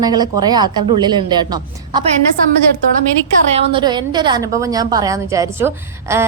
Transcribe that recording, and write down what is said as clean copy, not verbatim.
കുറേ ആൾക്കാരുടെ ഉള്ളിലുണ്ട് കേട്ടോ. അപ്പോൾ എന്നെ സംബന്ധിച്ചിടത്തോളം എനിക്കറിയാവുന്നൊരു എന്റെ ഒരു അനുഭവം ഞാൻ പറയാമെന്ന് വിചാരിച്ചു.